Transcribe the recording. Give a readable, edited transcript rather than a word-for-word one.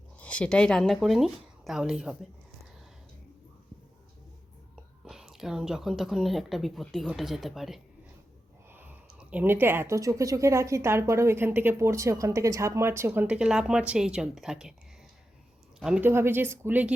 সেটাই রান্না করে নিই, তাহলেই হবে। কারণ যখন তখন একটা বিপত্তি ঘটে যেতে পারে। এমনিতে এত চোখে চোখে রাখি, তারপরেও এখান থেকে পড়ছে, ওখান থেকে ঝাঁপ মারছে, ওখান থেকে লাফ মারছে, এই চলতে থাকে। আমি তো ভাবি যে স্কুলে গিয়ে।